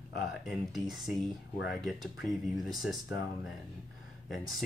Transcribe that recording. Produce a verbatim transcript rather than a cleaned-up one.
uh, in D C where I get to preview the system and, and see.